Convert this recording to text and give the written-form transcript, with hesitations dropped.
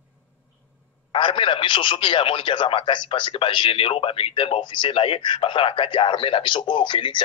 Armée na biso, soki ye amoniki aza makasi, parce que bagénéraux, bamilitaire, baofficier na ye baza na kati ya armée na biso oyo Félix.